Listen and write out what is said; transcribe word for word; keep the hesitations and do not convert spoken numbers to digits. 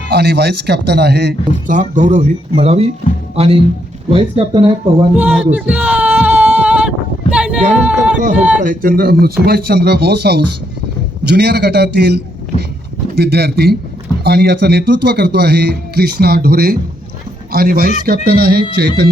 आणि vice captain आहे गौरव मडावी आणि व्हाईस कॅप्टन आहे पवन नागोसे. यानंतरचा हाऊस आहे चंद्र सुभाषचंद्र बोस हाऊस, ज्युनियर गटातील विद्यार्थी आणि याचं नेतृत्व करतो आहे कृष्णा ढोरे आणि व्हाईस कॅप्टन आहे चैतन्य.